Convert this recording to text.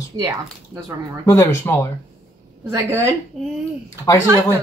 Yeah, those were more. But they were smaller. Was that good? I see definitely.